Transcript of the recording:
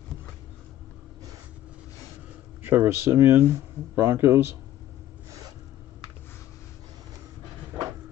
Trevor Siemian, Broncos.